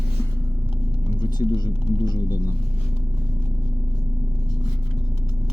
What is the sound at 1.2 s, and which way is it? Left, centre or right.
Speech, centre.